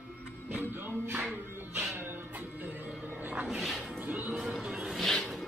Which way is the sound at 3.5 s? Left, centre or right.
Centre.